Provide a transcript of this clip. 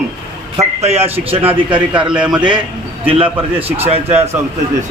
फक्त या शिक्षणाधिकारी कार्यालयामध्ये जिल्हा परिषद शिक्षणाच्या संस्थेचे.